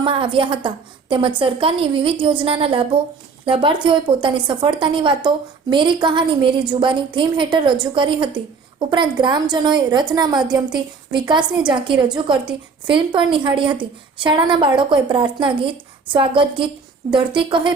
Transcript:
આવ્યા હતા. તેમજ સરકારની વિવિધ યોજનાના લાભો લાભાર્થીઓએ પોતાની સફળતાની વાતો "મેરી કહાની મેરી જુબાની" થીમ હેઠળ રજૂ કરી હતી. ઉપરાંત ગ્રામજનોએ રથના માધ્યમથી વિકાસની ઝાંખી રજૂ કરતી ફિલ્મ પણ નિહાળી હતી. શાળાના બાળકોએ પ્રાર્થના ગીત, સ્વાગત ગીત, ધરતી કહે.